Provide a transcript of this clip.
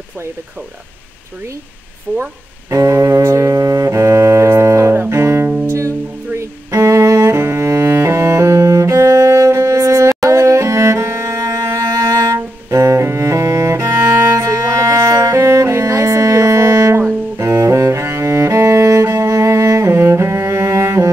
Play the coda. 3, 4, 2, here's the coda. 1, 2, 3. This is melody. So you want to be sure you play nice and beautiful. 1.